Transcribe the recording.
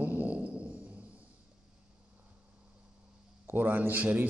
و قرآن شریف۔